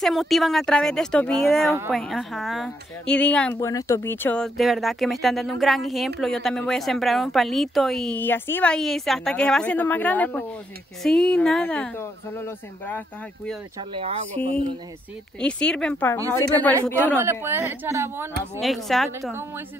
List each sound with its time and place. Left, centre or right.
0.0 s speech: centre
13.7 s speech: right
15.4 s a woman's voice: centre
17.2 s speech: centre
18.9 s speech: centre